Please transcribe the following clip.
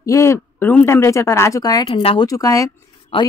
ये room temperature पर आ चुका है, ठंडा हो चुका है और।